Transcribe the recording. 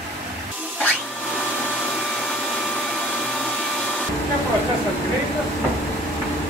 Čia procesas greitas.